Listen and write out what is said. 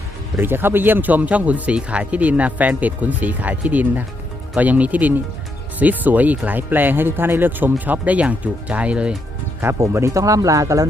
หรือจะเข้าไปเยี่ยมชมช่องขุนศรีขายที่ดินนะแฟนเพจขุนศรีขายที่ดินนะก็ยังมีที่ดิน สวยๆอีกหลายแปลงให้ทุกท่านได้เลือกชมช็อปได้อย่างจุใจเลยครับผมวันนี้ต้องล่ำลากันแล้ว